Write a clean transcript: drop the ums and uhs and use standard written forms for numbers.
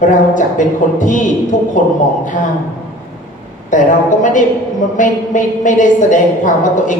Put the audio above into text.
เราจะเป็นคนที่ทุกคนมองข้าม แต่เราก็ไม่ได้แสดงความว่าตัวเอง